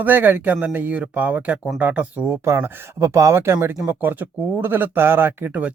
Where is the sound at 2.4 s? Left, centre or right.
Right.